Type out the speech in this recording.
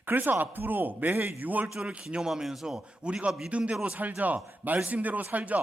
그래서 앞으로 매해 유월절을 기념하면서 우리가 믿음대로 살자, 말씀대로 살자.